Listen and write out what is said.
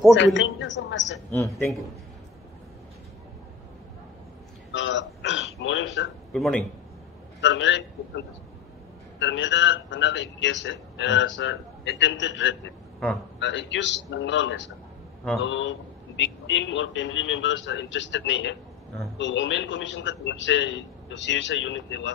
Court will. Thank you so much, sir. Thank you. Morning, sir. Good morning. Sir, मेरा एक question था। Sir, मेरा थाना का एक केस है sir, attempted rape है। हाँ। एक्यूज्ड अननोन है सर। हाँ। तो विक्टिम और family member sir interested नहीं है। हाँ। तो वुमेन कमीशन का तरफ से जो सीएसआई यूनिट है, वहाँ।